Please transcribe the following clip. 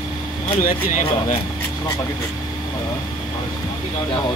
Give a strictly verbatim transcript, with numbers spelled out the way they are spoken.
啊，你喺电影本的。